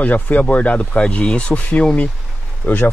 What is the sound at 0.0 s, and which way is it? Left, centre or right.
Speech, left.